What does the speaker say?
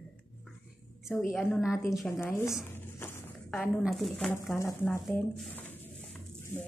So, i-ano natin siya guys. Ano natin, ikalat-kalat natin.